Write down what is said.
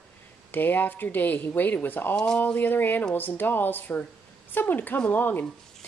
Day after day he waited with all the other animals and dolls for someone to come along and